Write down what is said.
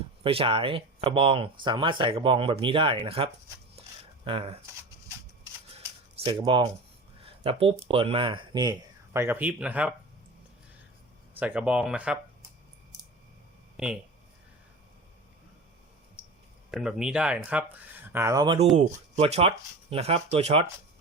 ไฟฉายกระบองสามารถใส่กระบองแบบนี้ได้นะครับ ใส่กระบอง แล้วปุ๊บเปิดมานี่ไฟกระพริบนะครับ ใส่กระบองนะครับ นี่ เป็นแบบนี้ได้นะครับเรามาดูตัวช็อตนะครับ ตัวช็อต